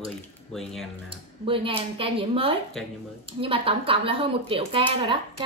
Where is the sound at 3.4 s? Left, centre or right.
Centre.